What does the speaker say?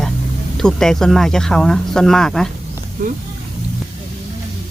ธูปแตกส่วนมากจะเข้านะ ส่วนมากนะ